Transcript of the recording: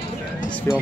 He's filming.